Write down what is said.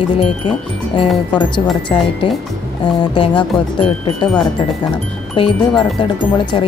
ഇതിലേക്ക് കുറച്ച് കുറച്ചായിട്ട് തേങ്ങാക്കൊത്ത് ഇട്ടിട്ട് വറുത്തെടുക്കണം. അപ്പോൾ ഇത് വറുത്തെടുക്കുമ്പോൾ ചെറിയ